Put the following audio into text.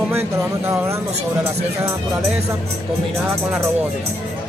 Momento vamos a estar hablando sobre la ciencia de la naturaleza combinada con la robótica.